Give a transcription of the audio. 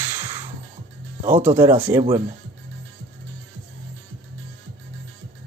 No to teraz jebłem.